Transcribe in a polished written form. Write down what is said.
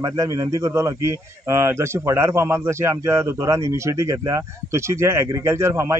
माध्यमांतल्यान विनंती करतलो की जशी फडार फार्माक जशी आमच्या दोतोरान इनिशिएटीव घेतल्या, तशीच हे एग्रीकल्चर फार्मा.